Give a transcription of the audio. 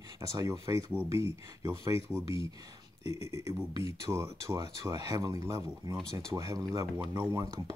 That's how your faith will be. Your faith will be, it will be to a heavenly level. You know what I'm saying? To a heavenly level where no one can